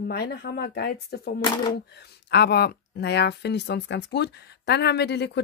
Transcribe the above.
Meine hammergeilste Formulierung, aber naja, finde ich sonst ganz gut. Dann haben wir die Liquid.